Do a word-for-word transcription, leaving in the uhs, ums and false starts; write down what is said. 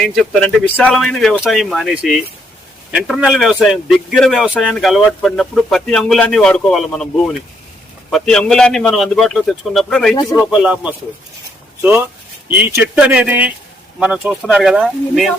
ఏం చెప్తానంటే విశాలమైన వ్యవసాయం మానేసి ఇంటర్నల్ వ్యవసాయం, దగ్గర వ్యవసాయానికి అలవాటు పడినప్పుడు ప్రతి అంగుళాన్ని వాడుకోవాలి మనం. భూమిని ప్రతి అంగుళాన్ని మనం అందుబాటులో తెచ్చుకున్నప్పుడు రైతుకు రూపాయలు లాభం వస్తుంది. సో ఈ చెట్టు అనేది మనం చూస్తున్నారు కదా, నేను.